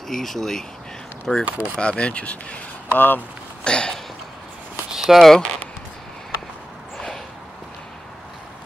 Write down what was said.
Easily 3 or 4 or 5 inches. So.